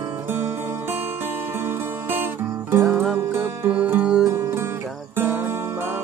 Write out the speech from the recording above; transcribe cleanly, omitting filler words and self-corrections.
Dalam kepenatan.